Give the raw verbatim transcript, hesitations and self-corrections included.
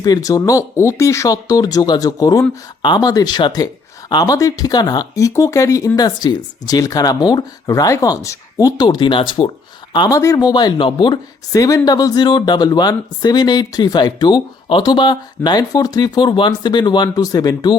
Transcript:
এর জন্য অতি সত্বর যোগাযোগ করুন আমাদের সাথে। আমাদের ঠিকানা eco carry industries, জেলখানা মোড়, রায়গঞ্জ, উত্তর দিনাজপুর। আমাদের mobile number seven double zero double one seven eight three five two অথবা nine four three four one seven one two seven two.